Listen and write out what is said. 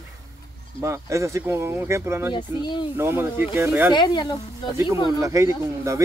Va, es así como un ejemplo, ¿no? Y así, no vamos a decir que es real. Seria, lo dijo, ¿no? así como La Heidi con David.